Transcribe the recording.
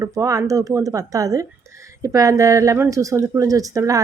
போட்டிருப்போம். அந்த உப்பு வந்து பத்தாது. இப்போ அந்த லெமன் ஜூஸ் வந்து புழிஞ்சு வச்சிருந்தோம்ல,